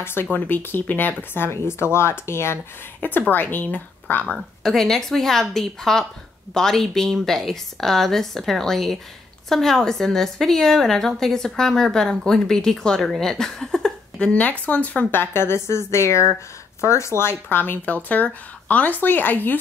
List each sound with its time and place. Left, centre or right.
0.0 s speech: left
0.3 s speech: left
1.7 s speech: left
3.0 s speech: left
4.4 s a woman's voice: centre
13.2 s a sound: centre
14.2 s speech: left
15.0 s a woman's voice: left